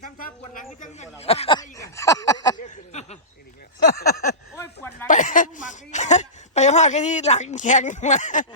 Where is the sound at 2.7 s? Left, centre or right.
Left.